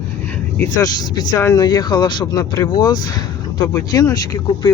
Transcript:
І це ж спеціально їхала, щоб на Привоз, то ботиночки купила.